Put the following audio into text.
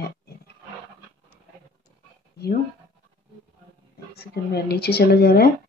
यूँ एक सेकंड में नीचे चला जा रहा है।